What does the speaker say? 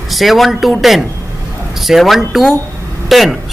7 to 10, 7 to 10.